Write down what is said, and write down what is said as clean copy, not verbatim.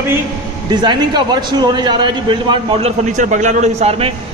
अभी डिजाइनिंग का वर्क शुरू होने जा रहा है जी Buildmart modular furniture Bagla road Hisar में।